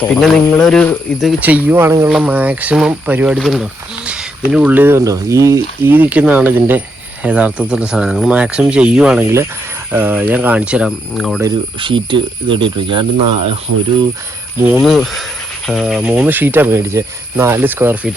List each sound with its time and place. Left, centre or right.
0.0 s speech: centre
11.4 s speech: right
14.7 s speech: centre